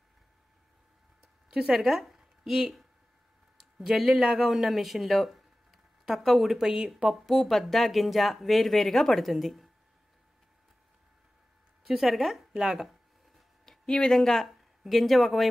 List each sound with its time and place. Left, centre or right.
1.5 s speech: centre
3.5 s speech: centre
7.2 s speech: centre
11.8 s speech: centre
13.7 s a sound: left
14.1 s speech: centre